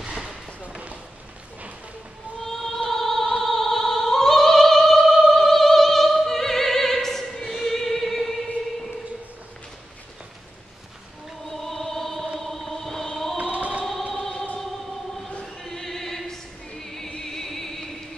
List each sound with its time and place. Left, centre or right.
0.0 s a sound: centre
2.4 s opera: centre
11.5 s choir: centre
12.4 s music: centre
13.4 s music: right
14.3 s music: left
15.6 s music: centre